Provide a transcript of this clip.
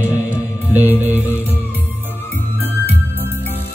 Lên.